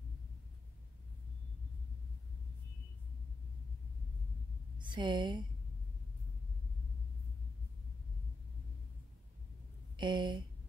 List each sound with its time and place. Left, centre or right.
4.7 s a woman's voice: centre
9.9 s speech: centre